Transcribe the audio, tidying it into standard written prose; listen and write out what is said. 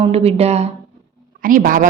ఉండు బిడ్డా అని బాబా.